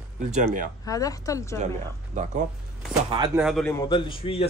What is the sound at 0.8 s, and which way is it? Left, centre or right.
Speech, centre.